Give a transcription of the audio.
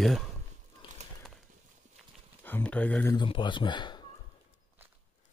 है। हम टाइगर के एकदम पास में।